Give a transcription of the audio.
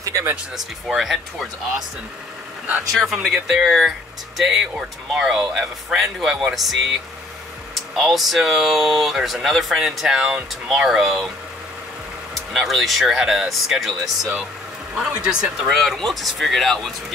I think I mentioned this before. I head towards Austin. I'm not sure if I'm gonna get there today or tomorrow. I have a friend who I want to see. Also, there's another friend in town tomorrow. I'm not really sure how to schedule this, so why don't we just hit the road and we'll just figure it out once we get